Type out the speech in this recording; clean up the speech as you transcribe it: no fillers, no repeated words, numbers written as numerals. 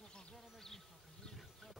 Fazer, onde é que isto?